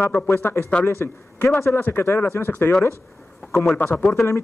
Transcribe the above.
Propuesta establecen qué va a hacer la Secretaría de Relaciones Exteriores, como el pasaporte.